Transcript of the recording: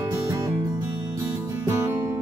(no speech)